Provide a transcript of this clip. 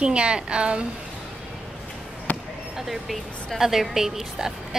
Looking at other baby stuff. Other baby stuff.